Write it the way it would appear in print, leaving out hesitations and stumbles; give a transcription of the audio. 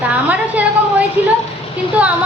তা আমারও সেরকম হয়েছিল, কিন্তু আমার।